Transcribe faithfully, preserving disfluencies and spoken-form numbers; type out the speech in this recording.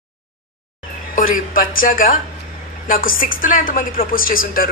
ఒరే బచ్చాగా, నాకు సిక్స్త్లో ఎంతమంది ప్రపోజ్ చేసుంటారు?